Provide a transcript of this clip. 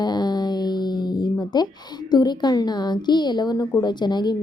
ಮತ್ತು ತುರಿಕಾಳನ್ನ ಹಾಕಿ ಎಲ್ಲವನ್ನು ಕೂಡ ಚೆನ್ನಾಗಿ.